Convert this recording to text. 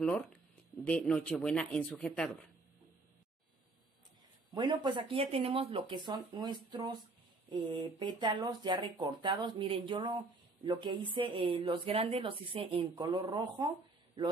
Flor de Nochebuena en sujetador. Bueno, pues aquí ya tenemos lo que son nuestros pétalos ya recortados. Miren, yo lo que hice, los grandes los hice en color rojo,